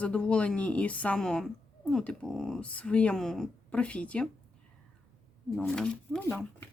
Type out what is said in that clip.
Задоволенні і само, ну, типу, своєму профіті. Добре, ну да.